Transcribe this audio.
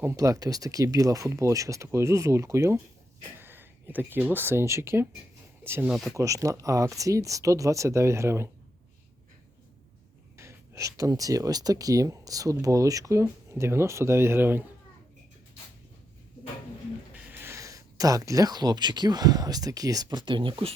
Комплекти ось такі: біла футболочка з такою зозулькою. І такі лосинчики. Ціна також на акції 129 гривень. Штанці ось такі з футболочкою 99 гривень. Так, для хлопчиків ось такі спортивні костюми.